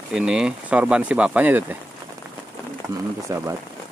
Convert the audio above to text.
Ini sorban si bapaknya itu teh. Tuh sahabat.